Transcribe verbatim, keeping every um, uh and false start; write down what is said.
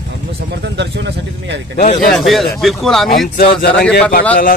मग समर्थन दर्शवण्यासाठी तुम्ही या ठिकाणी बस, बस. बिलकुल आम्ही आमचं जरांगे पाटलाला.